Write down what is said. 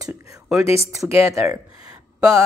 all this together. But